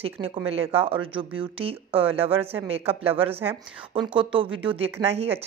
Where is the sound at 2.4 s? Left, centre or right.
Centre.